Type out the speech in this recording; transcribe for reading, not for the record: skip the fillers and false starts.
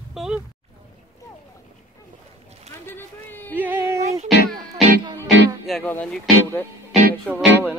Under the bridge. Yay! Yeah, go on then, you can hold it. Make sure we're all in.